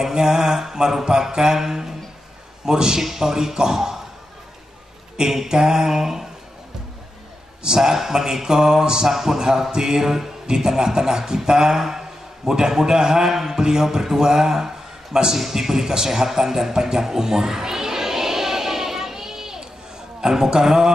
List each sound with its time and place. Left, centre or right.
0.0 s mantra: centre
2.6 s speech: right
3.0 s mantra: centre
5.1 s mantra: centre
7.6 s speech: centre
13.6 s mantra: centre
17.5 s a sound: centre
20.2 s speech: right